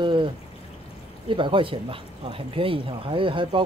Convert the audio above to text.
100块钱吧，啊，很便宜哈，还包。